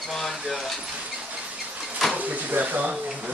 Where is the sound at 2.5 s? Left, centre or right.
Right.